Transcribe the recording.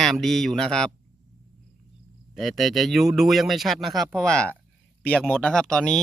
ามดีอยู่นะครับ แต่จะดูยังไม่ชัดนะครับ เพราะว่าเปียกหมดนะครับ ตอนนี้